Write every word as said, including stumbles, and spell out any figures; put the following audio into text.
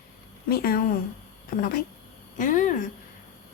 ไม่เอาเอามันออกไปอ่า